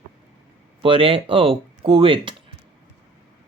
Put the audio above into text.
पर्याय अ, कुवेत.